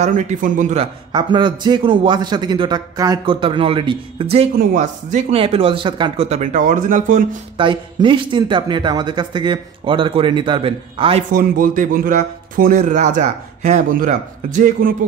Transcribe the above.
দারুণ একটি ফোন বন্ধুরা, আপনারা যে কোনো ওয়াচের সাথে কিন্তু এটা কানেক্ট করতে পারবেন অলরেডি, যে কোনো ওয়াচ, যে কোনো অ্যাপেল ওয়াচের সাথে কানেক্ট করতে পারবেন। এটা অরিজিনাল ফোন, তাই নিশ্চিন্তে আপনি এটা আমাদের কাছ থেকে অর্ডার করে নিতে পারবেন। আইফোন বলতে বন্ধুরা ফোনের রাজা। হ্যাঁ বন্ধুরা, যে কোনো।